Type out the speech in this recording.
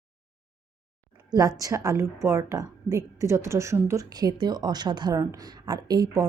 লাচ্ছা আলুর পরোটা দেখতে যতটা সুন্দর, খেতেও অসাধারণ। আর এই